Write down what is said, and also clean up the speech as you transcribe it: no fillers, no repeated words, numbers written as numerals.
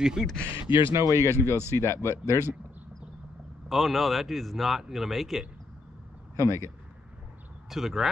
Dude, there's no way you guys can be able to see that, but there's... Oh no, that dude's not going to make it. He'll make it. To the ground.